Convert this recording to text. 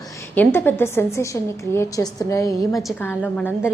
ఎంత పెద్ద సెన్సేషన్ని క్రియేట్ చేస్తున్నాయో ఈ మధ్య కాలంలో మనందరి.